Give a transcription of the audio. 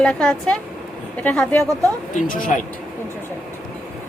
লেখা আছে। এটা হাদিয়া কত? 360। 360।